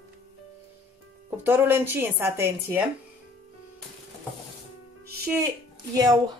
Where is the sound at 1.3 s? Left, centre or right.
Centre.